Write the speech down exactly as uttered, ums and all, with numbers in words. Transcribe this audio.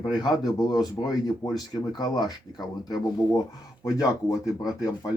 Бригади були озброєні польськими калашниками. Треба було подякувати братам.